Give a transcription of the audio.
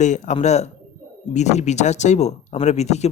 আমরা বিধির বিচার চাইব? আমরা বিধিকে।